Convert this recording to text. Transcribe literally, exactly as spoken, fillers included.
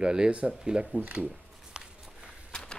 Naturaleza y la cultura.